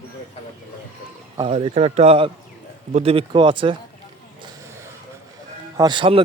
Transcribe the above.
আর এখানে একটা বুদ্ধিবৃক্ষ আছে। আর সামনে।